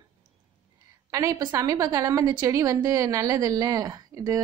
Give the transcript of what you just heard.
ஆனால் இப்போ சமீப காலமாக இந்த செடி வந்து நல்லதில்லை, இது.